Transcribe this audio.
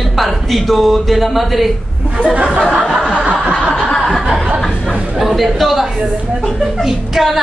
El partido de la madre, donde todas y cada